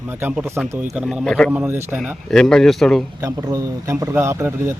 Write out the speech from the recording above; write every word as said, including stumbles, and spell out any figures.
మా కంప్యూటర్ సంతు ఇక్కడ మన మోటార్ మనం చేసిన ఆయన. ఏం పని చేస్తాడు? Computer కంప్యూటర్గా operator.